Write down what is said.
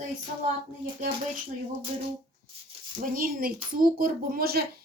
Цей салатний, як я обично його беру. Ванільний цукор, бо може.